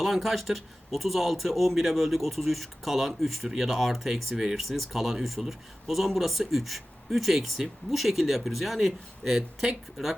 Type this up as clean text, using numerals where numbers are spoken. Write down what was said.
Kalan kaçtır? 36 11'e böldük 33, kalan 3'tür. Ya da artı eksi verirsiniz. Kalan 3 olur. O zaman burası 3. 3 eksi bu şekilde yapıyoruz. Yani tek